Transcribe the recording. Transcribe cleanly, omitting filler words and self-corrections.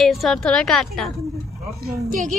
اس وار تھوڑا گھٹ آ۔